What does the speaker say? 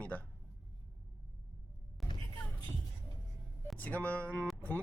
지금은.